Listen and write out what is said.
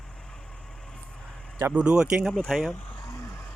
จับดูๆก็เก่งครับรถไถครับ